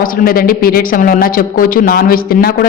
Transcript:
అవసరం లేదండి. పీరియడ్ సమయంలో ఉన్నా చెప్పుకోవచ్చు, నాన్ వెజ్ తిన్నా కూడా.